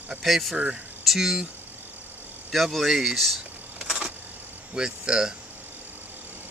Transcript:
I pay for two double A's with